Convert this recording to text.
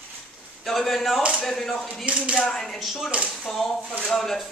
Darüber hinaus werden wir noch in diesem Jahr einen Entschuldungsfonds von